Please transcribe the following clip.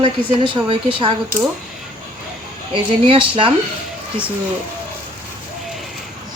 কিচেনে সবাইকে স্বাগত। এই যে নিয়ে আসলাম কিছু।